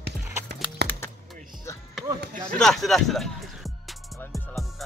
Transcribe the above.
Sudah. Kalian bisa lakukan.